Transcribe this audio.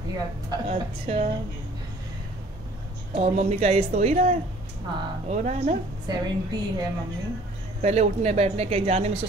अच्छा, और मम्मी का एज तो हो ही रहा है? हाँ। हो रहा है ना? 70 है मम्मी। पहले उठने बैठने कहीं जाने में।